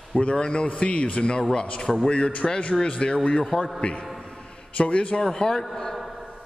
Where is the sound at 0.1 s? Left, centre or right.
Left.